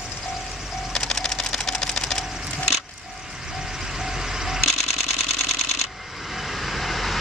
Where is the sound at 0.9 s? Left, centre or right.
Centre.